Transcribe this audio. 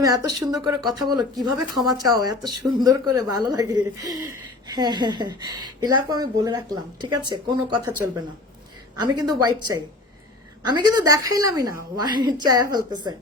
এত সুন্দর করে কথা বলো, কিভাবে ক্ষমা চাও, এত সুন্দর করে, ভালো লাগে। হ্যাঁ ইলাপু, আমি বলে রাখলাম, ঠিক আছে, কোনো কথা চলবে না। আমি কিন্তু হোয়াইট চাই, আমি কিন্তু দেখাইলামই না, হোয়াইট চায়া ফেলতেছে।